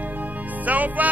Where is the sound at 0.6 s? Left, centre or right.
Right.